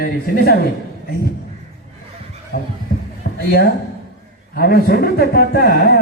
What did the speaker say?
சரி சின்னசாமி. ஐயா, அவன் சொல்றத பார்த்தா.